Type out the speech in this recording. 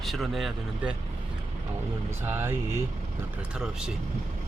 실어내야 되는데 오늘 무사히 별탈 없이.